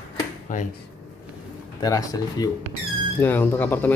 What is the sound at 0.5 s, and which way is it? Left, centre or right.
Speech, left.